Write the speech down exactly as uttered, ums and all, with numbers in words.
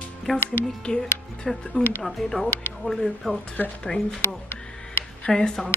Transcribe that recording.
Ganska mycket tvätt undan idag. Jag håller ju på att tvätta inför resan.